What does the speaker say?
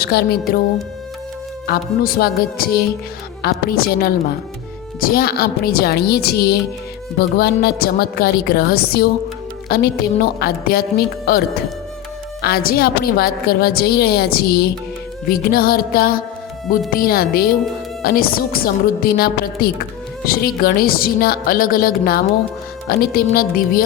નમસ્કાર મિત્રો, આપનું સ્વાગત છે આપણી ચેનલમાં, જ્યાં આપણે જાણીએ છીએ ભગવાનના ચમત્કારિક રહસ્યો અને તેમનો આધ્યાત્મિક અર્થ. આજે આપણે વાત કરવા જઈ રહ્યા છીએ વિઘ્નહર્તા, બુદ્ધિના દેવ અને સુખ સમૃદ્ધિના પ્રતીક શ્રી ગણેશજીના અલગ અલગ નામો અને તેમના દિવ્ય.